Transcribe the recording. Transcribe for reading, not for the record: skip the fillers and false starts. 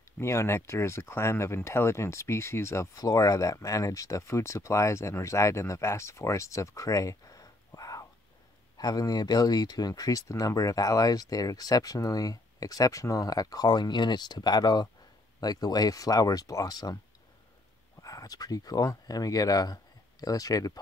Neonectar is a clan of intelligent species of flora that manage the food supplies and reside in the vast forests of Cray. Wow. Having the ability to increase the number of allies, they are exceptional at calling units to battle like the way flowers blossom. Wow, that's pretty cool. And we get a illustrated